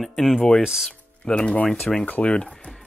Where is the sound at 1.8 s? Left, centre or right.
Centre.